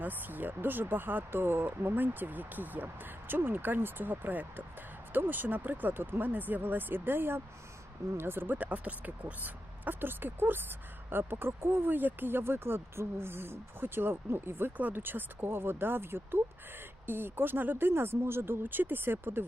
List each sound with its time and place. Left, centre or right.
0.0 s speech: right